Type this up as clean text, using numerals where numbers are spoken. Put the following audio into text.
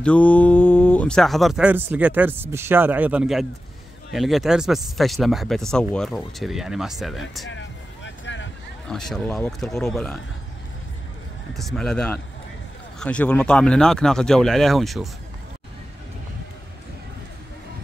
هدوء. مساء حضرت عرس، لقيت عرس بالشارع أيضا قاعد، يعني لقيت عرس بس فشله ما حبيت أصور وكذي، يعني ما استأذنت. ما شاء الله وقت الغروب الآن، تسمع الاذان. خلينا نشوف المطاعم اللي هناك، ناخذ جولة عليها ونشوف.